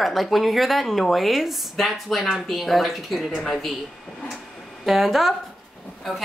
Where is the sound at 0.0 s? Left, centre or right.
Centre.